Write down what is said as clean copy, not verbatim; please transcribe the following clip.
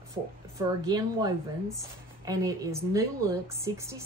For again, wovens, and it is New Look 60